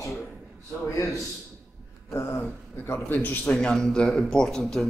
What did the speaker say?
So he is kind of interesting and important in